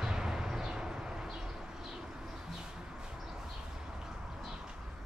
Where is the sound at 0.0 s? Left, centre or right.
Centre.